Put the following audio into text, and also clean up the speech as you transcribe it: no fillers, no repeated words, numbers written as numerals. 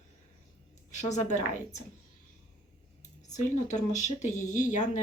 що забирається. Сильно тормошити її я не.